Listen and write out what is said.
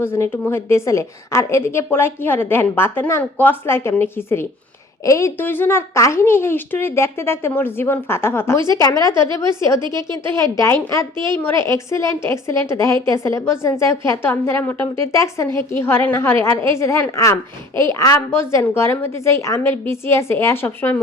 বুঝছেন, একটু মুখে দিয়েছিলে। আর এদিকে পোলায় কি হরে দেখেন, বাতে নান কসলায় কেমনে খিচুড়ি। এই দুইজনের কাহিনী হিস্টোরি দেখতে দেখতে মোর জীবন ফাতা ফাতা। মুই যে ক্যামেরা ধরে বসি ওদিকে কিন্তু হে ডাইন আর দিয়েই মোরে এক্সিলেন্ট এক্সিলেন্ট দেখাইতেছিলে, বুঝছেন। যাই হোক, তো আপনারা মোটামুটি দেখছেন হে কি হরে না হরে। আর এই যে দেখেন আম, এই আম বুঝছেন ঘরের মধ্যে যেই আমের বিচি আছে এ সবসময়।